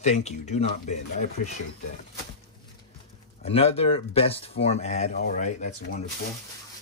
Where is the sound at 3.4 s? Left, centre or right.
Centre.